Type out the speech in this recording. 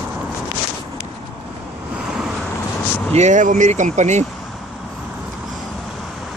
ये है वो मेरी कंपनी।